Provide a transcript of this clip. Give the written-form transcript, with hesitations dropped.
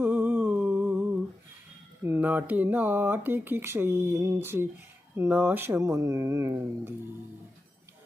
నాటి నాటికి క్షయించి నాశముంది.